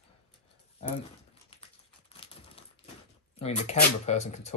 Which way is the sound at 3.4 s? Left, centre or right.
Left.